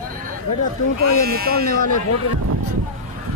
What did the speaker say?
बेटा तू तो ये निकालने वाले फोटो।